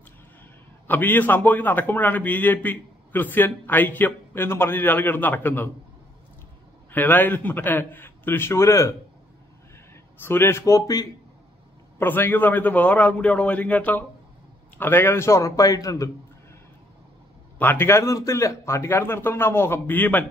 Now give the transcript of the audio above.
അപ്പൊ ഈ സംഭവം നടക്കുമ്പോഴാണ് BJP Christian ഐക്യം എന്നും പറഞ്ഞ് ഇയാൾ കിടന്ന് നടക്കുന്നത്. ഏതായാലും ഇവിടെ തൃശ്ശൂര് സുരേഷ് ഗോപി പ്രസംഗിക്കുന്ന സമയത്ത് വേറെ ആൾ കൂടി അവിടെ വരും കേട്ടോ. അതേകദേശം ഉറപ്പായിട്ടുണ്ട്. പാർട്ടിക്കാർ നിർത്തില്ല, പാർട്ടിക്കാർ നിർത്തണം മോഹം. ഭീമൻ.